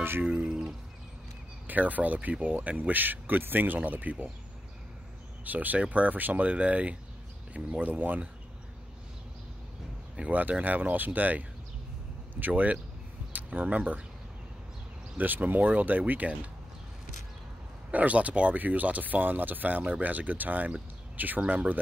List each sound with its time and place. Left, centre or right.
0.2 s speech: right
1.7 s speech: right
5.4 s speech: right
10.1 s speech: right
15.1 s speech: right
17.9 s speech: right